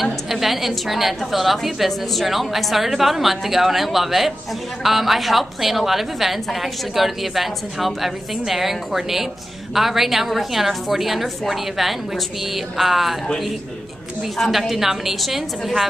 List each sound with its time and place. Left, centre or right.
0.0 s a woman's voice: centre
14.4 s a woman's voice: centre